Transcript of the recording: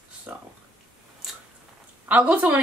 So I'll go to one.